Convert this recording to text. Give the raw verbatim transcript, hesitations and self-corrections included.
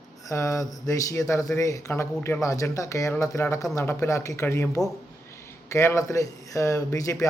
ദേശീയ തലത്തിൽ കണക്ക് കൂട്ടിയുള്ള അജണ്ട കേരളത്തിലടക്കം നടപ്പിലാക്കി കഴിയുമ്പോൾ കേരളത്തിൽ B J P.